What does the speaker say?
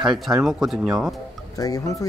잘 먹거든요. 자, 이게 황소.